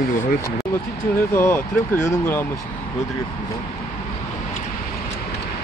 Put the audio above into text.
하겠습니다. 한번 티칭을 해서 트렁크를 여는 걸 한번씩 보여드리겠습니다.